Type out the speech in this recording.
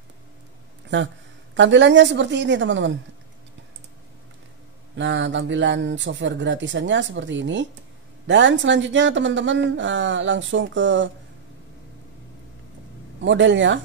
Nah, tampilannya seperti ini teman-teman. Nah, tampilan software gratisannya seperti ini. Dan selanjutnya teman-teman langsung ke modelnya.